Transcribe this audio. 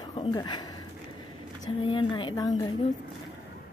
Kok enggak, caranya naik tangga itu.